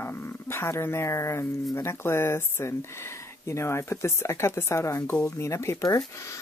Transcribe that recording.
pattern there and the necklace, and you know, I cut this out on gold Neenah paper.